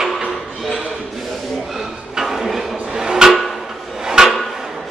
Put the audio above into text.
Likes to get up in your face and make mistakes.